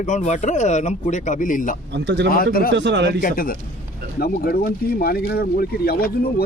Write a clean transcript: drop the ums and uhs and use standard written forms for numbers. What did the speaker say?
Ground water ನಮ್ ಕುಡಿಯೋ ಕಾಬಿಲ್ ಇಲ್ಲ. ಅಂತರ್ಜಲ ಮಟ್ಟ ಮುಟ್ಟೆ ಸರ್ already sir. ಕೆಟ್ಟದ. ನಮ್ಮ ಗಡವಂತಿ, ಮಾಣಿಕನಗರ, ಮೂಳಕೇರಿ ಯಾವಾಗೂ.